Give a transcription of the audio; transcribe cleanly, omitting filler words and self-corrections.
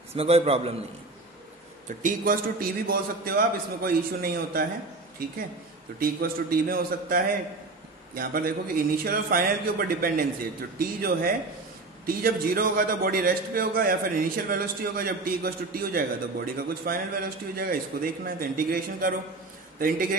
इसमें कोई प्रॉब्लम नहीं है। तो t equals to t भी बोल सकते हो आप, इसमें कोई इशू नहीं होता है, ठीक है। तो t equals to t में हो सकता है। यहाँ पर देखो कि इनिशियल और फाइनल के ऊपर डिपेंडेंसी है, तो t जो है, t जब जीरो होगा तो बॉडी रेस्ट पे होगा या फिर इनिशियल वेलोसिटी होगा, जब t equals to t हो जाएगा तो बॉडी का कुछ फाइनल वेलोसिटी हो जाएगा। इसको देखना है तो इंटीग्रेशन करो, तो इंटीग्रेशन।